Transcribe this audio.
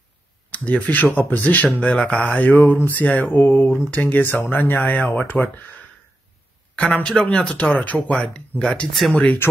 The official opposition, they're like, "Ayo, uri muCIO, uri mutengesi, hauna Nyaya, what what." Kana muchida kunyatsotaura chokwadi, ngatitsemurei.